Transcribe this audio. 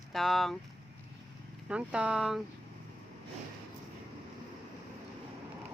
ตอง น้องตอง